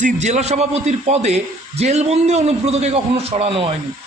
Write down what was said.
জেলা সভাপতির পদে জেলবন্দি অনুব্রতকে কখনো সরানো হয়নি।